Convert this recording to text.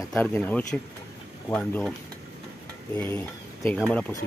La tarde, en la noche, cuando tengamos la posibilidad.